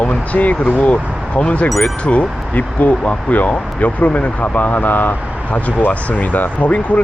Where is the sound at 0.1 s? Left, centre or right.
Left.